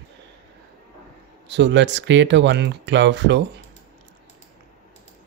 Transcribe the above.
So let's create a one Cloudflow.